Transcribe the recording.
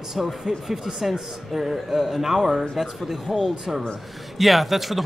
So 50 cents an hour, that's for the whole server? Yeah, that's for the